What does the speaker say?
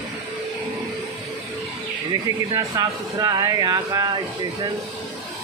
देखिए कितना साफ सुथरा है यहाँ का स्टेशन।